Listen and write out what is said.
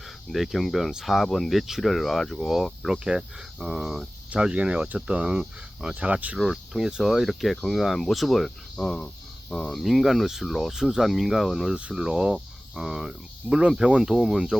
뇌경변 4번 뇌출혈 와가지고 이렇게 좌우지간에 어쨌든 자가치료를 통해서 이렇게 건강한 모습을 민간의술로, 순수한 민간의술로, 물론 병원 도움은 조금.